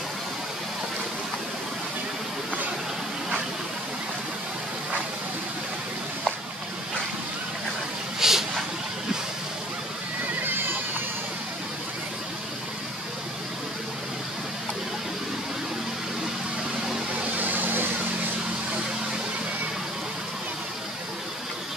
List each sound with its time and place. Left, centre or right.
8.2 s vehicle: centre
10.4 s neigh: right
17.4 s vehicle: right